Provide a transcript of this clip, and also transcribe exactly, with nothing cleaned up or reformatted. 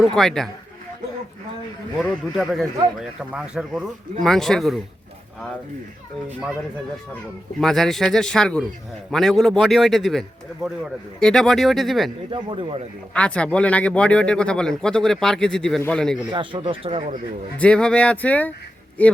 গরু কয়টা? গরু দুটা প্যাকেজ দেবো ভাই, একটা মাংসের গরু। মাংসের গরু। আর এই মাঝারি সাইজের ষাঁড় গরু। মাঝারি সাইজের ষাঁড় গরু, মানে ওগুলো বডি ওয়েটে দিবেন? এটা বডি অর্ডার দেবো। এটা বডি ওয়েটে দিবেন? এটা বডি অর্ডার দেবো। আচ্ছা বলেন, আগে বডি ওয়েটের কথা বলেন, কত করে পার কেজি দিবেন বলেন এগুলো? চারশো দশ টাকা করে দেবো ভাই। যেভাবে আছে।